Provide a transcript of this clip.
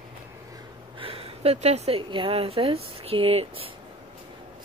But that's it, guys. Let's get